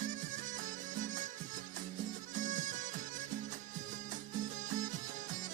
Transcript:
(no speech)